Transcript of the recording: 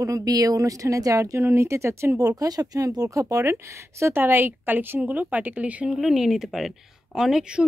কোনো বিয়ে অনুষ্ঠানে যাওয়ার জন্য নিতে চাচ্ছেন বোরখা, সবসময় বোরখা পরেন, সো তারা এই কালেকশনগুলো, পার্টি কালেকশনগুলো নিয়ে নিতে পারেন। অনেক সুন্দর।